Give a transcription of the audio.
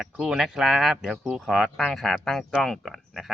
สักครู่นะครับ เดี๋ยวครูขอตั้งขาตั้งกล้องก่อนนะครับ